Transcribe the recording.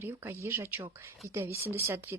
Корівка їжачок. Йде 82.